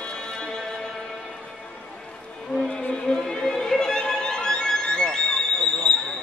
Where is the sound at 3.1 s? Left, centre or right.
Centre.